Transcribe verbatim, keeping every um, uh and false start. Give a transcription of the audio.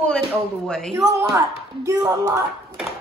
Pull it all the way. Do a lot. Do a lot.